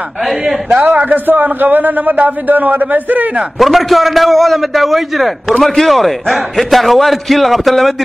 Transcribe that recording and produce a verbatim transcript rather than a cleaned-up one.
Dhaawac kastoo aan qabanana ma dhaafi doono, waa dhammaystiraynaa. War markii hore dhaawacooda ma daawey jireen? War markii hore xitaa khawaarijkii la qabta lama.